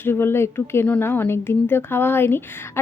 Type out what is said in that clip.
বললো একটু কেনো না, অনেক দিন তো খাওয়া হয়নি। আর